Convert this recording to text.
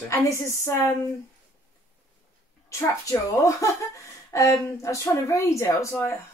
And this is Trapjaw. I was trying to read it. I was like,